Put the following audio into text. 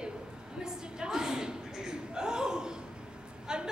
Mr. Darcy. Oh, I'm